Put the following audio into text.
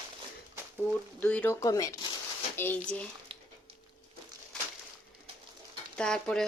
বুট দুই রকমের, এই যে। তারপরে।